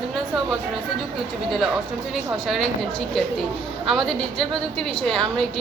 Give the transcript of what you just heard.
যুক্ত উচ্চ বিদ্যালয় অষ্টম শ্রেণী ঘ শাখার একজন শিক্ষার্থী। আমাদের ডিজিটাল প্রযুক্তি বিষয়ে আমরা একটি।